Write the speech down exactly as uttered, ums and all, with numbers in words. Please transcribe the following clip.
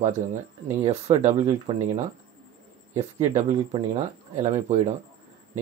பார்த்துக்கோங்க. நீங்கள் FI double click பண்ணிங்கன்னா, FK double click பண்ணிங்கன்னா எல்லாமே போயிடும்.